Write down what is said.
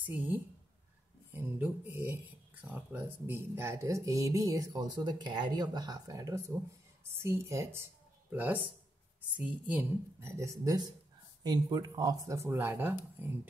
C into A XOR plus B. That is, AB is also the carry of the half adder. So CH plus C in, that is this input of the full adder, into